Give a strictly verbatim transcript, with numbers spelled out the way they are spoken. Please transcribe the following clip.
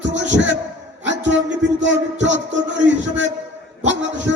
বয়সে একজন নিপীড়িত নির্যাতিত নারী হিসেবে বাংলাদেশের।